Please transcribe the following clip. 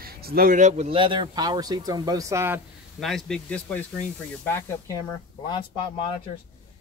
It's loaded up with leather, power seats on both sides, nice big display screen for your backup camera, blind spot monitors.